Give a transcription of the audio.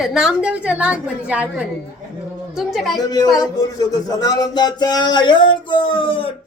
नामदेवच्या लहानपणीच्या आठवणी तुमच्या काय? मी एवढं बोलू शकतो, सदानंदाचा येळकोट.